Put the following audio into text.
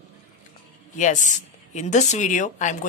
Yes, in this video I am going